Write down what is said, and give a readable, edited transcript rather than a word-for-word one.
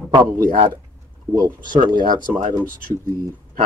Probably add, will certainly add some items to the